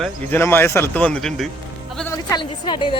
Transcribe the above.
വിജനമായ സ്ഥലത്ത് വന്നിട്ടുണ്ട്. അപ്പൊ നമുക്ക് ചലഞ്ച് സ്റ്റാർട്ട് ചെയ്താലോ?